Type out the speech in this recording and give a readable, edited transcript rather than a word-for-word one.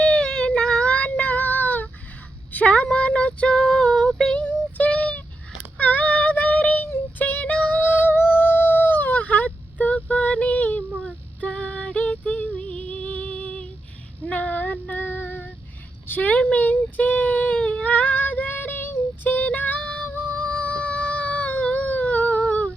నాన్న, క్షమను చూపించి ఆదరించినావు, హత్తుకొని ముద్దాడితివి నాన్న, క్షమించి ఆదరించినావు.